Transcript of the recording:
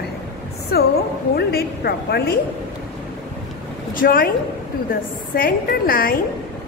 So hold it properly. Join to the center line.